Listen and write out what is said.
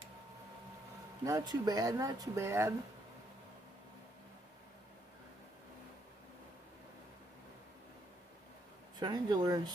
Not too bad, not too bad. Trying to learn.